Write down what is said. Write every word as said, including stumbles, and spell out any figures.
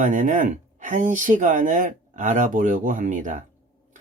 시간에는 한 시간을 알아보려고 합니다.